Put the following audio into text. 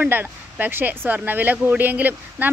പക്ഷേ സ്വർണ്ണവില കൂടിയെങ്കിലും.